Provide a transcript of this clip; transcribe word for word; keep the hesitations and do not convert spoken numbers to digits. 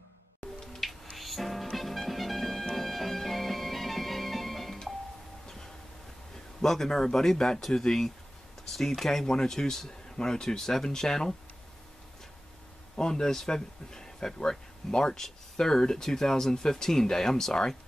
Welcome everybody back to the Steve K one oh two, one oh two seven channel on this Feb February, March third, two thousand fifteen day, I'm sorry.